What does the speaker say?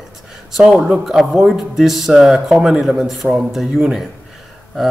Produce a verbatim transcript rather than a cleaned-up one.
So look, avoid this uh, common element from the union.